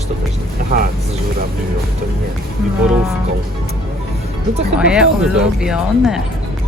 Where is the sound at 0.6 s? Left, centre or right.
Right.